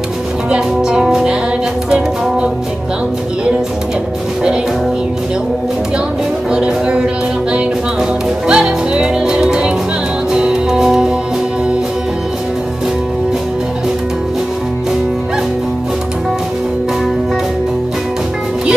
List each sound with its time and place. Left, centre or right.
0.5 s music: centre
6.5 s music: centre